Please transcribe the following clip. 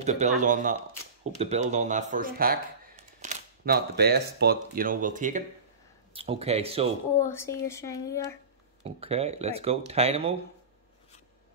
To build on that. Hope to build on that first pack. Not the best, but you know, we'll take it. Okay, so. Oh, I see your shiny there. Okay, let's go. Tynamo.